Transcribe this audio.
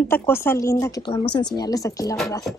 Tanta cosa linda que podemos enseñarles aquí, la verdad.